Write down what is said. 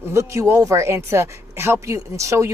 look you over and to help you and show you.